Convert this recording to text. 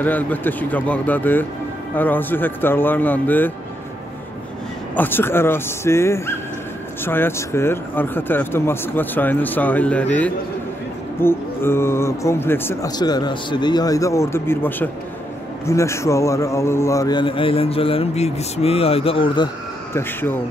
Əlbəttə ki, qabaqdadır. Ərazi hektarlarlandır. Açıq ərazisi çaya çıxır. Arxa tərəfdə Moskva çayının sahilləri. Bu kompleksin açıq ərazisidir. Yayda orada birbaşa günəş şüaları alırlar. Yəni əyləncələrin bir qismi yayda orada təşkil olunur.